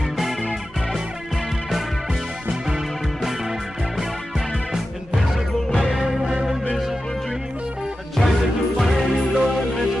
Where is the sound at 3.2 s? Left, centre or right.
Centre.